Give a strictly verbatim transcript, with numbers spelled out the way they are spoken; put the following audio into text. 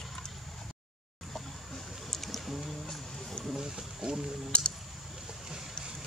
កូន។